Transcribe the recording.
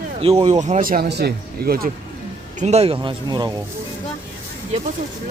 요거 하나씩 하나씩 이거 저 준다. 이거 하나씩 뭐라고. 예뻐서.